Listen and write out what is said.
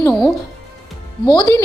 ಇನ್ನು ಮೋದಿ.